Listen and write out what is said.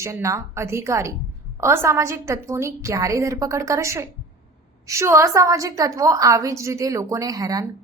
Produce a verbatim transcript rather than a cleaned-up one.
સ્ટેશનના અધિકારી અસામાજિક તત્વોની ક્યારે ધરપકડ કરશે? શું અસામાજિક તત્વો આવી જ રીતે લોકોને હેરાન?